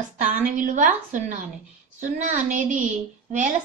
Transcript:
స్థాన విలువ 0నే. 0 అనేది వేల.